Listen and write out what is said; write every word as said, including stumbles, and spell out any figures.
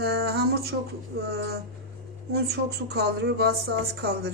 Hamur çok, un çok su kaldırıyor, bazısı az kaldırıyor.